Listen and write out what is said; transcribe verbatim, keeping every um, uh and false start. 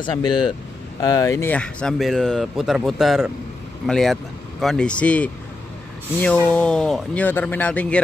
Sambil uh, ini ya, sambil putar-putar melihat kondisi new new Terminal Tingkir.